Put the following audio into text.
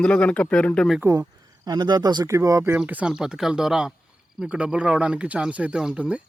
అందులో కనుక పేరుంటే మీకు అన్నదాత సుఖీభవ, PM Kisan పథకాల ద్వారా మీకు డబ్బులు రావడానికి ఛాన్స్ అయితే ఉంటుంది.